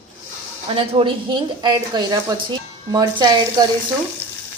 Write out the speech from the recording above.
અને થોડી હિંગ એડ કર્યા પછી મરચાં એડ કરીશું.